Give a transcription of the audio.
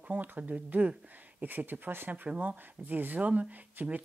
Rencontre de deux, et que ce n'était pas simplement des hommes qui mettaient.